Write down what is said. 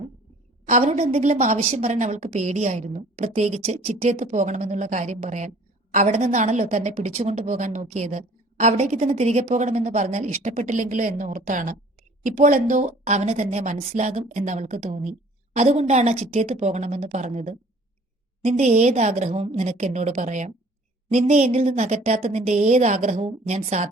അവനോട് എന്തെങ്കിലും ആവശ്യം പറയാൻ അവൾക്ക് പേടിയായിരുന്നു. പ്രത്യേകിച്ച് ചിറ്റേത്ത് പോകണമെന്നുള്ള കാര്യം പറയാൻ. അവിടെ നിന്നാണല്ലോ തന്നെ പിടിച്ചുകൊണ്ടുപോകാൻ നോക്കിയത്. അവിടേക്ക് തന്നെ തിരികെ പോകണമെന്ന് പറഞ്ഞാൽ ഇഷ്ടപ്പെട്ടില്ലെങ്കിലോ എന്നോർത്താണ്. ഇപ്പോൾ എന്തോ അവന് തന്നെ മനസ്സിലാകും എന്നവൾക്ക് തോന്നി. അതുകൊണ്ടാണ് ചിറ്റേത്ത് പോകണമെന്ന് പറഞ്ഞത്. നിന്റെ ഏതാഗ്രഹവും നിനക്കെന്നോട് പറയാം. നിന്നെ എന്നിൽ നിന്ന് അകറ്റാത്ത നിന്റെ ഏതാഗ്രഹവും ഞാൻ